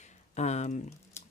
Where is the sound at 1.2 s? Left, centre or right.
Centre.